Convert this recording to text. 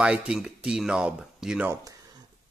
Fighting T-knob, you know.